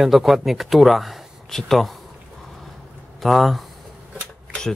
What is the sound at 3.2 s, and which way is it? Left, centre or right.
Speech, centre.